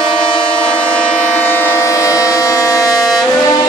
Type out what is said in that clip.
(no speech)